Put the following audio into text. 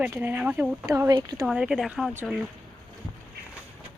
প্যাটার্নের। আমাকে উঠতে হবে একটু তোমাদেরকে দেখানোর জন্য।